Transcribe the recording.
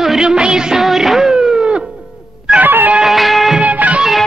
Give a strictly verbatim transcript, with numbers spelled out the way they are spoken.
Mysuru.